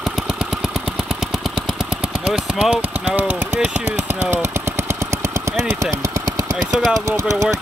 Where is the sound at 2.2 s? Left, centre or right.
Centre.